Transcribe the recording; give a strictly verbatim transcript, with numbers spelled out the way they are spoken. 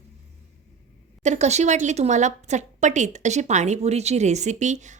तर कशी वाटली तुम्हाला चटपटीत अशी पाणीपुरीची रेसिपी?